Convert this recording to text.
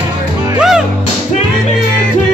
Woo! Take me into